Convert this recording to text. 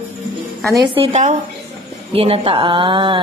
Ano yung sitaw? Ginataan.